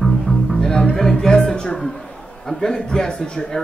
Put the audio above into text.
And I'm gonna guess that you're.